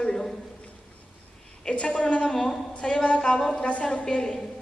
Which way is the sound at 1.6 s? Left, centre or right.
Left.